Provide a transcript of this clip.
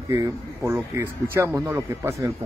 Por lo que escuchamos, ¿no? Lo que pasa en el